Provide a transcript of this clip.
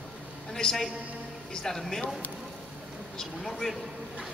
And they say, is that a meal? I said, well, not really.